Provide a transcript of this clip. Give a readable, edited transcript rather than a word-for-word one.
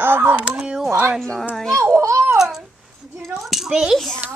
Overview on my base.